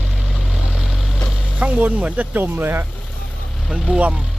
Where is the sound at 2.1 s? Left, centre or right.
Right.